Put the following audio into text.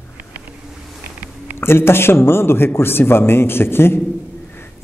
Ele está chamando recursivamente aqui.